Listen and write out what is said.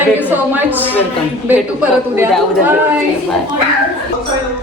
Thank you so much. Welcome. भेटू परत उद्या. उद्या. Bye. Bye.